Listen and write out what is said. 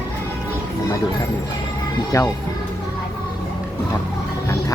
มาดูครับนี่มีเจ้า นะครับร้านค้า